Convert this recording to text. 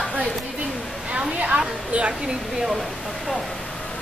Like leaving out here. I look like you need to be on a cover.